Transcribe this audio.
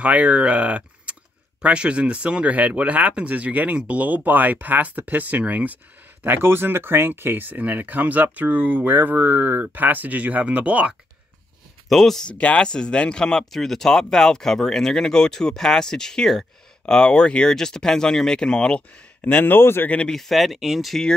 Higher pressures in the cylinder head. What happens is you're getting blowby past the piston rings. That goes in the crankcase, and then it comes up through wherever passages you have in the block. Those gases then come up through the top valve cover, and they're going to go to a passage here or here. It just depends on your make and model. And then those are going to be fed into your